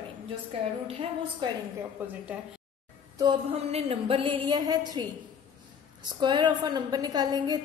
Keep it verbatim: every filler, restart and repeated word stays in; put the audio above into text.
जो square root है वो स्क्वायरिंग के ऑपोजिट है। तो अब हमने नंबर ले लिया है three, square of a number निकालेंगे।